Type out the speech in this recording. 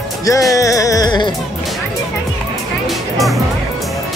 Yay!